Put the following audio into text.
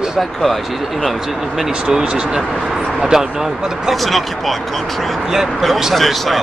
About Croatia, you know, there's many stories, isn't there? I don't know. Well, the It's an occupied country. Yeah, but also as well,